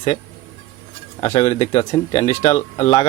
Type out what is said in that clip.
আশা করি দেখতে পাচ্ছেন। ট্রানজিস্টার লাগা।